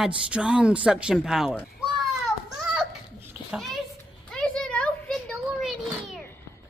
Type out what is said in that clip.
Had strong suction power. Whoa, look! There's an open door in here.